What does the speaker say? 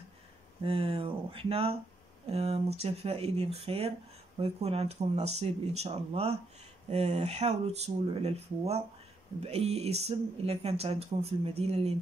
وحنا متفائلين خير ويكون عندكم نصيب ان شاء الله. حاولوا تسولوا على الفوة باي اسم الا كانت عندكم في المدينة اللي.